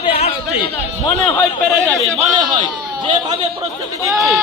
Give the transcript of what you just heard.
আসছে, মনে হয় পেরে যাবে, মনে হয় যেভাবে প্রস্তুতি দিচ্ছে।